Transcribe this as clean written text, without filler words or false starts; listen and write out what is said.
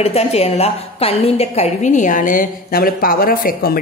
ചെയ്യാനുള്ള കണ്ണിന്റെ കഴിവിനെയാണ് നമ്മൾ പവർ ഓഫ്.